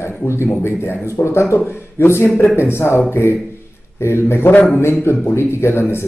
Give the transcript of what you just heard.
últimos 20 años. Por lo tanto, yo siempre he pensado que el mejor argumento en política es la necesidad.